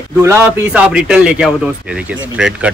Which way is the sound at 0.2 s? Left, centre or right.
Centre.